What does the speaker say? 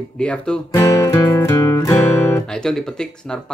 Di F tuh. Nah, itu yang dipetik senar 4.